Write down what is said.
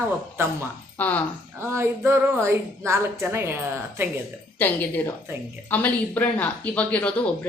ಒಬ್ಬ ತಮ್ಮ. ಇದ್ದವರು ಐದು ನಾಲ್ಕು ಜನ ತಂಗಿದ್ರು. ತಂಗಿದಿರು. ತಂಗಿ. ಆಮೇಲೆ ಇಬ್ರಣ್ಣ, ಇವಾಗಿರೋದು ಒಬ್ರೇ.